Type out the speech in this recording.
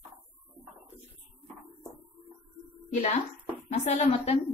ఇలా మసాలా మొత్తం